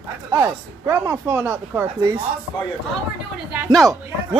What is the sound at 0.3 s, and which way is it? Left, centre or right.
Speech, centre.